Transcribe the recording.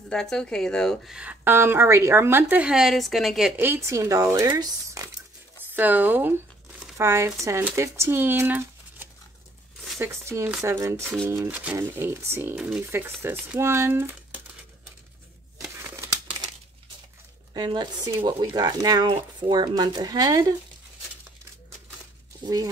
That's okay though. Alrighty, our month ahead is going to get $18. So 5, 10, 15, 16, 17, and 18. Let me fix this one. And let's see what we got now for month ahead. We